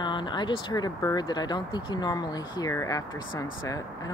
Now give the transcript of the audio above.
I just heard a bird that I don't think you normally hear after sunset.